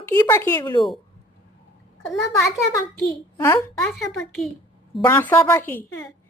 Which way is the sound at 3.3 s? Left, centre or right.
Centre.